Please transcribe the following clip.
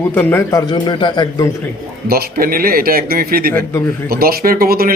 কবুতর নেয় তার জন্য এটা একদম ফ্রি। 10 পেয়ার নিলে এটা একদমই ফ্রি দিবেন? একদমই free। তো 10 পেয়ার কবুতর।